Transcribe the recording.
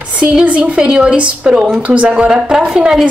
Cílios inferiores prontos. Agora, pra finalizar,